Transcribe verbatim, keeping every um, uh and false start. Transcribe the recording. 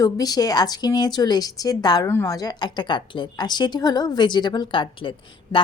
চব্বিশে আজকে নিয়ে চলে এসেছি দারুণ মজার একটা কাটলেট, আর সেটি হলো ভেজিটেবল কাটলেট।